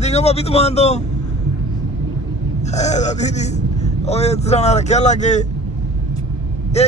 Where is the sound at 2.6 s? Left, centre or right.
Centre.